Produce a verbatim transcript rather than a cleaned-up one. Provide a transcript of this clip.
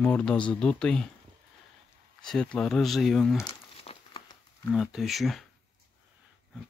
Мордасы дутый, светло рыжий өңү, мына төшү.